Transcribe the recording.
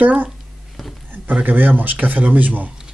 Para que veamos que hace lo mismo.